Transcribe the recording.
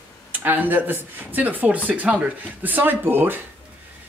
And it's in at 400 to 600. The sideboard